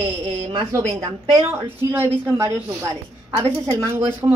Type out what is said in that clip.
más lo vendan, pero sí lo he visto en varios lugares. A veces el mango es como